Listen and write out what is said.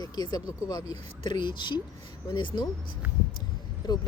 Який заблокував їх втричі, вони знов роблять.